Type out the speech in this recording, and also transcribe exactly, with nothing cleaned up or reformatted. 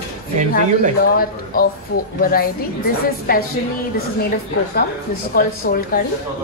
So you have a lot of variety. This is specially, this is made of kokum. This is called sol curry.